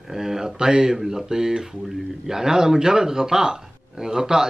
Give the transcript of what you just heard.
الطيب اللطيف، يعني هذا مجرد غطاء.